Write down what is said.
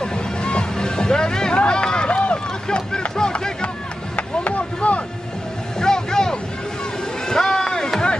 There it is. Nice. Let's go, finish strong, Jacob. One more, come on. Go, go. Nice.